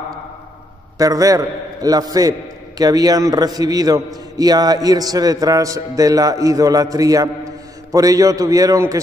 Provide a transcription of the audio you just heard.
perder la fe que habían recibido y a irse detrás de la idolatría. Por ello tuvieron que